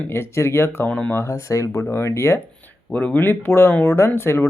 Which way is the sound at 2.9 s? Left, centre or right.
Left.